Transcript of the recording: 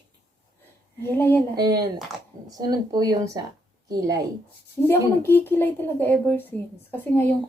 Yela, yela. Ayan. Sunod po yung sa kilay. Hindi ako nagkikilay talaga ever since. Kasi nga yung